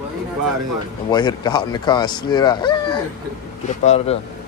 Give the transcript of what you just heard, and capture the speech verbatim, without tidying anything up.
Up out of here. And boy hit the hop in the car and slid out. Get up out of there.